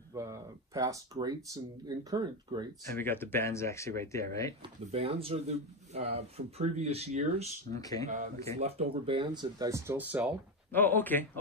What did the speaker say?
Past greats and current greats. And we got the bands actually right there, right? The bands are the from previous years. Okay. Leftover bands that I still sell. Oh, okay.